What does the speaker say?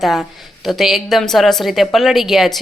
તો તે એકદમ સરસ રીતે પલળી ગયા છે.